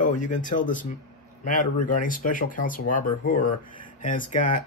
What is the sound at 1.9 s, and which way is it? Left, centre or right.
Speech, left.